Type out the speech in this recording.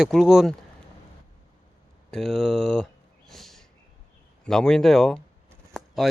굵은 나무인데요.